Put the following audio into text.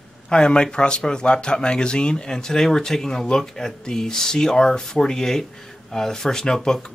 Hi, I'm Mike Prospero with Laptop Magazine, and today we're taking a look at the Cr-48, the first notebook